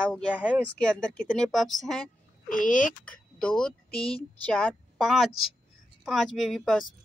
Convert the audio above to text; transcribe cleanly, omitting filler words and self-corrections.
हो गया है। इसके अंदर कितने पप्स हैं? 1 2 3 4 5, 5 बेबी पप्स।